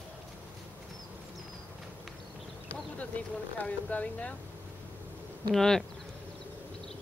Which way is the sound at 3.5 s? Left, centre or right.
Left.